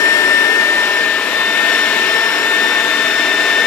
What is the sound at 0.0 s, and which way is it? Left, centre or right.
Vacuum cleaner, left.